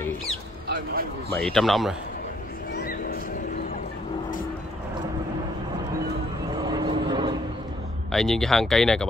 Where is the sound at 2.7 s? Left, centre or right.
Left.